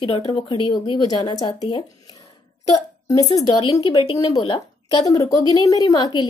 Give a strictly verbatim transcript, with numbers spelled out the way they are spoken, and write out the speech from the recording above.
Daughter वो खड़ी हो गई, वो जाना चाहती है। तो मिसेस डॉर्लिंग की बेटी ने बोला, क्या तुम रुकोगी नहीं मेरी माँ के लिए?